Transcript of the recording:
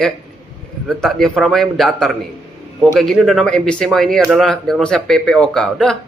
Ya, letak diafragma yang datar nih. Kalau kayak gini udah nama emfisema, ini adalah diagnosa PPOK. Udah,